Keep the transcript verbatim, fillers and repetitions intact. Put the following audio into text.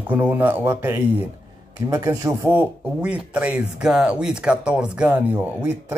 نكونوا هنا واقعيين. كما كنشوفوا huit treize huit quatorze gagnant huit.